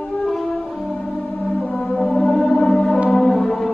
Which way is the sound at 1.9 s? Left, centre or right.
Centre.